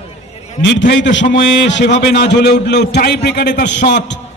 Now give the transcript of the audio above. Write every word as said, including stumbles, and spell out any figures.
নির্ধারিত সময়ে সেভাবে না জ্বলে উঠলেও টাই ব্রেকারে তার শট।